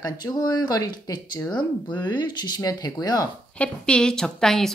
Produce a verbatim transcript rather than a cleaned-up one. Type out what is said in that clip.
약간 쭈글거릴 때쯤 물 주시면 되고요. 햇빛 적당히.